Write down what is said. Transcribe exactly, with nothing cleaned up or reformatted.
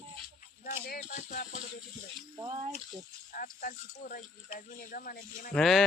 जाऊ दे, पाच वेळा पडू दे तिकडे. काय ते? आजकालची पोरं आहेत ती, काय जुन्या जमान्यातली नाही. हे.